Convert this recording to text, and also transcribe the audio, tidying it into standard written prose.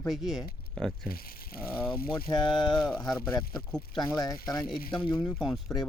पैकी आहे. मोठ्या हरभऱ्यात तर खूप चांगला आहे, कारण एकदम युनिफॉर्म स्प्रे.